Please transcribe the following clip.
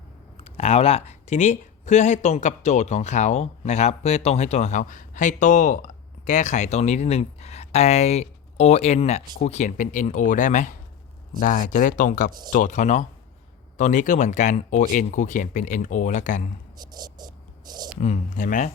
เอาละทีนี้เพื่อให้ตรงกับโจทย์ของเขานะครับ เพื่อให้ตรงให้โจทย์ของเขาให้โต้แก้ไขตรงนี้นิดนึงไอ ON น่ะครูเขียนเป็น NO ได้ไหม ได้จะได้ตรงกับโจทย์เขาเนาะ ตรงนี้ก็เหมือนกัน ON ครูเขียนเป็น NO แล้วกัน เห็นไหม